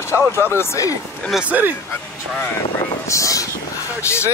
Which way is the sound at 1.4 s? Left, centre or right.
Right.